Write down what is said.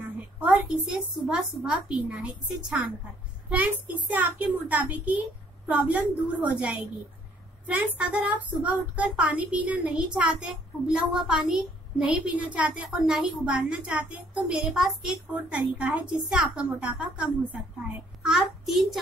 है और इसे सुबह सुबह पीना है, इसे छान कर। फ्रेंड्स, इससे आपके मोटापे की प्रॉब्लम दूर हो जाएगी। फ्रेंड्स, अगर आप सुबह उठकर पानी पीना नहीं चाहते, उबला हुआ पानी नहीं पीना चाहते और ना ही उबालना चाहते, तो मेरे पास एक और तरीका है जिससे आपका मोटापा कम हो सकता है। आप 3